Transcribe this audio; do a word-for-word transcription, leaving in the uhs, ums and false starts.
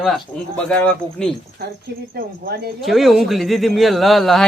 ઊંઘ બગાડવા કોકની. સરખી રીતે ઊંઘવા દેજો. કેવી ઊંઘ લીધી હતી મેં લ લહાઈ.